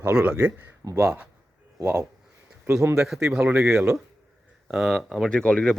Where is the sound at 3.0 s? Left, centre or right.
Centre.